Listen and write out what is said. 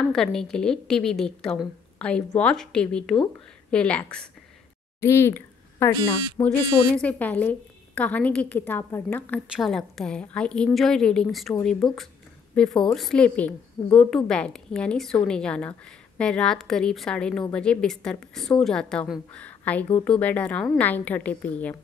करने के लिए टीवी देखता हूँ। I watch TV to relax. Read, पढ़ना। मुझे सोने से पहले कहानी की किताब पढ़ना अच्छा लगता है। I enjoy reading story books before sleeping. Go to bed यानी सोने जाना। मैं रात करीब 9:30 बजे बिस्तर पर सो जाता हूँ। I go to bed around 9:30 PM।